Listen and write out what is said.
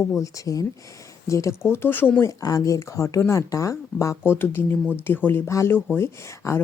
বলছেন যে এটা কত সময় আগের ঘটনাটা বা কত দিনের মধ্যে হলে ভালো হয়। আর।